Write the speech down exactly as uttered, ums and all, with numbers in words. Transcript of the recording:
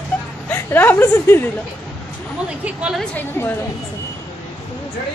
राम्रो छ दिदी। ल। म त के कलरै छैन।